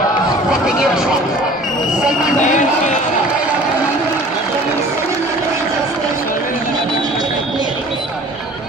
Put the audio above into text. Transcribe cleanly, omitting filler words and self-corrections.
Salman.